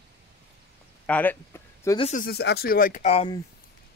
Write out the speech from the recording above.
At it. So this is just actually like.